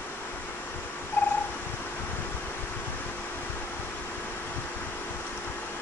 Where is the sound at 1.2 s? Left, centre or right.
Left.